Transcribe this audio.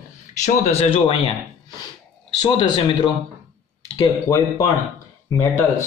શું થશે? જો અહીંયા શું થશે મિત્રો, કે કોઈ પણ મેટલ્સ.